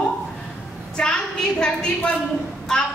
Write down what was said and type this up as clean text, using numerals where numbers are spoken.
चांद की धरती पर आप।